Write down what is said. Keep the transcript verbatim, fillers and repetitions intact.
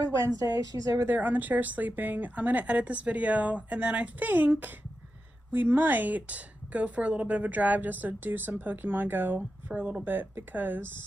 With Wednesday, she's over there on the chair sleeping. I'm gonna edit this video, and then I think we might go for a little bit of a drive just to do some Pokemon Go for a little bit because